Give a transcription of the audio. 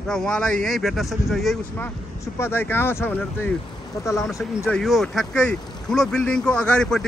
र उहाँलाई यहीँ भेट्न सकिन्छ। यही उसमा सुब्बा दाई कहाँ छ भनेर चाहिँ पत्ता लगाउन सकिन्छ। यो ठ्याक्कै ठुलो बिल्डिङको अगाडिपट्टि।